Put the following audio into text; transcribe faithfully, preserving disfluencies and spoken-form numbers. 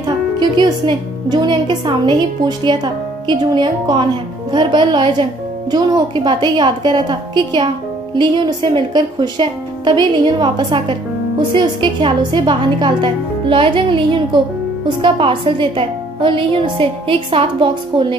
था, क्योंकि उसने जून यंग के सामने ही पूछ लिया था कि जून यंग कौन है। घर पर लॉयजंग जून हो की बातें याद कर रहा था कि क्या ली ह्यून उसे मिलकर खुश है। तभी ली ह्यून वापस आकर उसे उसके ख्यालों से बाहर निकालता है। लॉयजंग ली ह्यून को उसका पार्सल देता है और ली ह्यून उसे एक साथ बॉक्स खोलने।